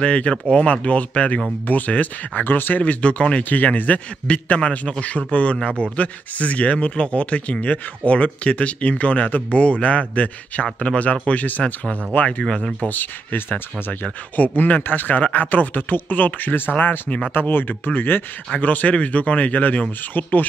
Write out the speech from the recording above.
Kirib omad yozib qo'yadigan bo'lsangiz, Agroservis do'koniga kelganingizda bitta mana shunaqa шуруповёрт набор ni sizga mutlaqo tekinga olib ketish imkoniyati bo'ladi. Shartini bajarib qo'yish esdan chiqmasin, like tugmasini bosish esdan chiqmasin, akalar. Xo'p, undan tashqari atrofda 9 ot kuchli солярочный motoblokni puliga Agroservis do'koniga keladigan bo'lsangiz, xuddi o'sha.